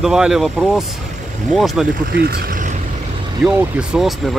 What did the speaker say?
Задавали вопрос, можно ли купить елки, сосны в